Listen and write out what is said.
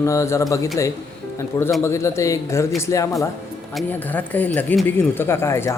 जरा बघितलं आहे आणि पुढे जाऊन बघितलं तर एक घर दिसले आम्हाला आणि या घरात काही लगीन बिगीन होतं का काय? ज्या.